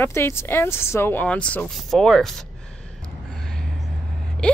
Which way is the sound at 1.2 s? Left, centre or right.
Centre.